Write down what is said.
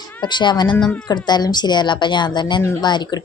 പക്ഷേ അവനൊന്നും കൊടുത്താലും ശരിയല്ല. അപ്പോൾ ഞാൻ തന്നെ വാരി കൊടുക്കും.